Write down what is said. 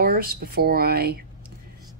Hours before I